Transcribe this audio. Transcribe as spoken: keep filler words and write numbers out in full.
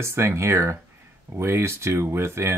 This thing here weighs to within.